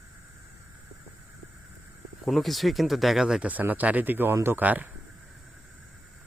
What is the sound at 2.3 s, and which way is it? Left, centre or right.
Speech, centre.